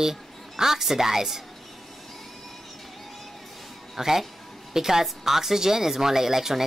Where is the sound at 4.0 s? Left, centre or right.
Centre.